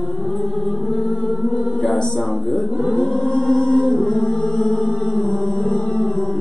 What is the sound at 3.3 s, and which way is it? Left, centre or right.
Music, centre.